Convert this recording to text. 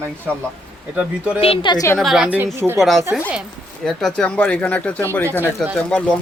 ইনশাআল্লাহ। এটা ভিতরে এখানে ব্র্যান্ডিং শো করা আছে, একটা চেম্বার, এখানে একটা চেম্বার, এখানে একটা চেম্বার, লং।